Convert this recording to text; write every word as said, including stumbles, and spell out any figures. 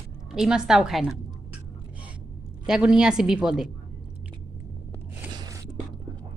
এই মাছ তাও খায় না, এখন নিয়ে আসি বিপদে।